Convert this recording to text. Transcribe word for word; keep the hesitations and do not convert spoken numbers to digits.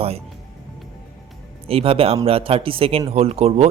হয়। এইভাবে আমরা thirty second hold করব।